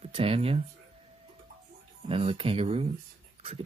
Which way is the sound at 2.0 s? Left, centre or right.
Right.